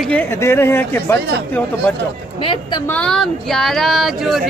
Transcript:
दे रहे हैं कि बच सकते हो तो बच जाओ। मैं तमाम 11 जो।